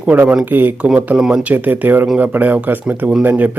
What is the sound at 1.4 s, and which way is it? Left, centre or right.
Speech, right.